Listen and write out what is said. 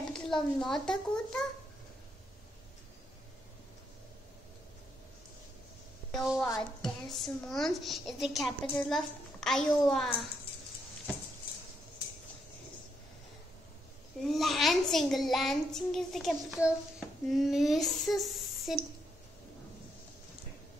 Capital of North Dakota. Iowa. Des Moines is the capital of Iowa. Lansing. Lansing is the capital of Mississippi.